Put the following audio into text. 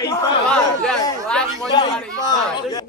Five, yeah. Last one, you gotta eat five.